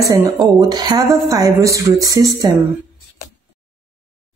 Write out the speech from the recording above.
And oat have a fibrous root system.